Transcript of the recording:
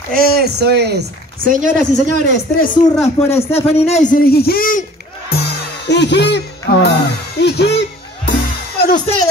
Eso es. Señoras y señores, tres hurras por Stephanie Neisser y Jiji. Iji. Iji. Con ustedes.